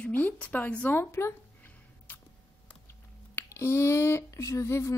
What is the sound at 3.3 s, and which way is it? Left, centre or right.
Speech, left.